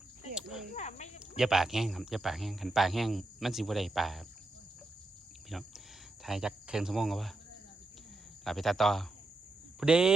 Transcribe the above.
อย่าปากแห้งครับอย่าปากแห้งคันปากแห้งมันสิบ่ได้ปลาครับ พี่น้อง ถ่ายจักครึ่งชั่วโมงก็ว่า เราไปตัดต่อ ผู้เด